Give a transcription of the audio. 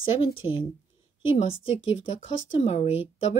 17. He must give the customary double.